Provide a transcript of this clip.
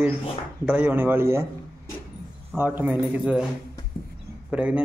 Dry होने वाली है, 8 महीने की जो है प्रेग्नेंट।